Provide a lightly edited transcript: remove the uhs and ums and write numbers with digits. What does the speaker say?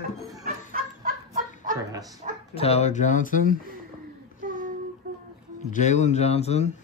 Crass. Tyler Johnson. Jalen Johnson.